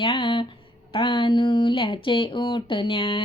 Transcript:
तानुल्याचे ओठ.